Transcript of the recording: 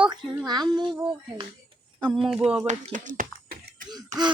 আম্মু বউ। আম্মু বউ আবার কি?